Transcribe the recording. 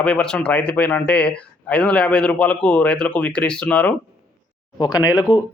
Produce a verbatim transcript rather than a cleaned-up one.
యాభై పర్సెంట్ రాయితీ పైన, అంటే ఐదు వందల యాభై ఐదు రూపాయలకు రైతులకు విక్రయిస్తున్నారు. ఒక నెలకు.